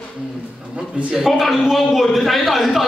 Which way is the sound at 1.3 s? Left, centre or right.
Centre.